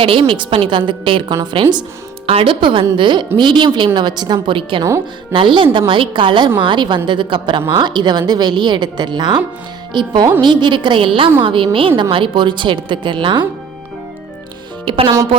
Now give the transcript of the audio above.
இடையே மிக்ஸ் பண்ணி தந்துக்கிட்டே இருக்கணும் ஃப்ரெண்ட்ஸ். அடுப்பு வந்து மீடியம் ஃப்ளேமில் வச்சு தான் பொரிக்கணும். நல்ல இந்த மாதிரி கலர் மாறி வந்ததுக்கப்புறமா இதை வந்து வெளியே எடுத்துடலாம். இப்போது மீதி இருக்கிற எல்லா மாவையுமே இந்த மாதிரி பொரித்து எடுத்துக்கலாம். இப்போ நம்ம